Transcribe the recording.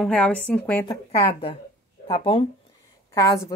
R$ 1,50 cada, tá bom? Caso